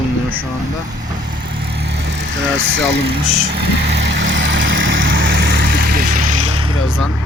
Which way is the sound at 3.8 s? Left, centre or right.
Right.